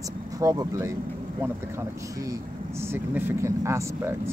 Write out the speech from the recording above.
It's probably one of the kind of key significant aspects.